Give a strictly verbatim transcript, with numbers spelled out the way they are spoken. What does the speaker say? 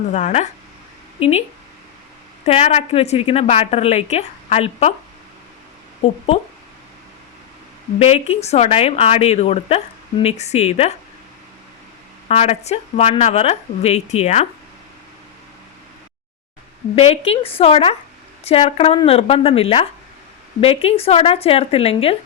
താണ്. ഇനി തയ്യാറാക്കി വെച്ചിരിക്കുന്ന ബാറ്ററിലേക്ക് അല്പം ഉപ്പും ബേക്കിംഗ് സോഡയും ആഡ് ചെയ്ത് കൊടുത്ത് മിക്സ് ചെയ്ത് അടച്ച് one hour wait ചെയ്യാം. ബേക്കിംഗ് സോഡ ചേർക്കണമെന്ന് നിർബന്ധമില്ല. Baking soda ചേർത്തില്ലെങ്കിൽ.